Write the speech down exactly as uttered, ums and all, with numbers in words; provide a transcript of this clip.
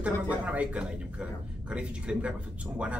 መግባት ምናምን አይገናኝም ከ refugee claim ጋር በፍጹም። One.